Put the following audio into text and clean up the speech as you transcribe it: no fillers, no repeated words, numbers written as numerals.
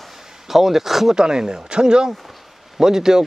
가운데 큰 것도 하나 있네요. 천정 먼지때.